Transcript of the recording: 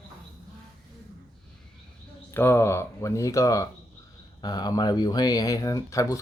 ก็วันนี้ก็ เอามารีวิวให้ท่านผู้